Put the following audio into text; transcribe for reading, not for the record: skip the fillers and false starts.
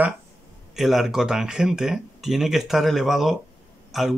El arcotangente tiene que estar elevado al